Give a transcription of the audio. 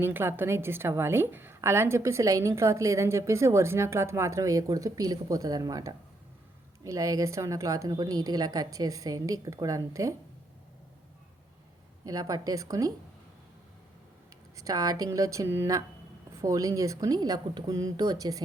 క్లాత్తోనే adjust అవ్వాలి. అలా అని చెప్పేసి లైనింగ్ క్లాత్ లేదని చెప్పేసి ఒరిజినల్ క్లాత్ మాత్రం వేయకూడదు, పీలుకుపోతుంది అనమాట. ఇలా ఎగస్ట్రా ఉన్న క్లాత్ని కూడా నీట్గా ఇలా కట్ చేసేయండి. ఇక్కడ కూడా అంతే, ఇలా పట్టేసుకుని స్టార్టింగ్లో చిన్న ఫోల్డింగ్ చేసుకుని ఇలా కుట్టుకుంటూ వచ్చేసేయండి.